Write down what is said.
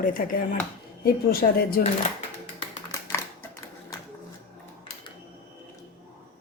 থাকে আমার এই প্রসাদের জন্য।